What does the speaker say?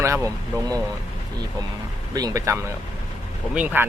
นะครับผมโรงโม่ที่ผมวิ่งประจำนะครับ ผมวิ่งผ่าน